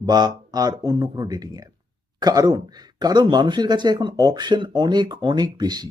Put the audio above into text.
বা আর অন্য কোনো ডেটিং অ্যাপ। কারণ কারণ মানুষের কাছে এখন অপশন অনেক অনেক বেশি।